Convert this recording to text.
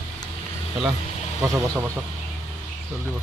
ହେଲା, ବସ, ବସ, ବସ, ଜଲ୍ଦି ବସ।